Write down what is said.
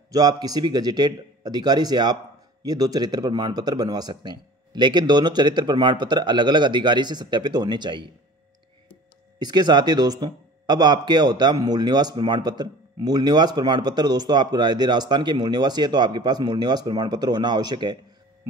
जो आप किसी भी गजेटेड अधिकारी से आप ये दो चरित्र प्रमाण पत्र बनवा सकते हैं, लेकिन दोनों चरित्र प्रमाण पत्र अलग अलग अधिकारी से सत्यापित होने चाहिए। इसके साथ ही दोस्तों अब आपके होता है मूल निवास प्रमाण पत्र। मूल निवास प्रमाण पत्र दोस्तों आप राजस्थान के मूल निवासी है तो आपके पास मूल निवास प्रमाण पत्र होना आवश्यक है।